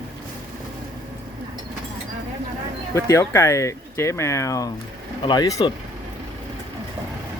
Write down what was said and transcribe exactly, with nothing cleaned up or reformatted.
ก๋วยเตี๋ยวไก่เจ๊แมว อร่อยที่สุด